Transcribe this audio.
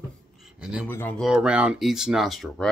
And then we're going to go around each nostril, right?